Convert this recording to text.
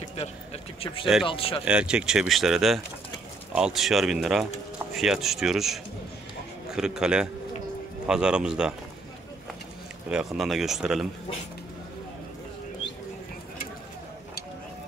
Erkek çebişlere de 6'şer. Erkek çebişlere de 6'şer bin lira fiyat istiyoruz. Kırıkkale pazarımızda. Böyle yakından da gösterelim.